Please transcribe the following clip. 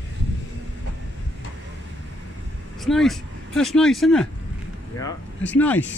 It's nice. That's nice, isn't it? Yeah. It's nice.